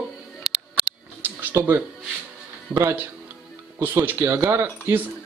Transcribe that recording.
Чтобы брать кусочки агара из